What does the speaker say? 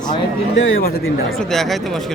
তিনটে, ওই পাশে তিনটে। একটু দেখাই তো মুশকিল।